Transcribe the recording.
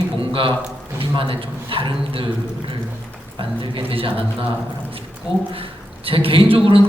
뭔가 우리만의 좀 다름들을 만들게 되지 않았나라고 싶고, 제 개인적으로는.